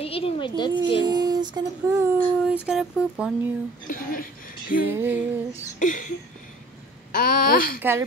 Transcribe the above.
Are you eating my dead skin? He's gonna poop. He's gonna poop on you. Yes. Caterpillar.